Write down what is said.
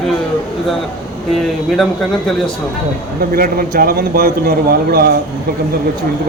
ఈ మీడియా ముఖ్యంగా తెలియజేస్తున్నాం. అంటే మీలాంటి వాళ్ళు చాలా మంది బాధితున్నారు, వాళ్ళు కూడా మున్సిపల్ కమిషనర్కి వచ్చి వినతి.